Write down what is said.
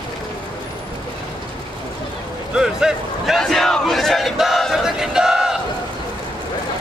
둘, 셋! 안녕하세요, 골든차일드입니다. 잘 부탁드립니다.